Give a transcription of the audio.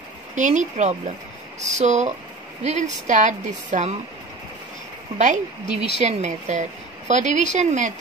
any problem. So we will start this sum by division method. For division method,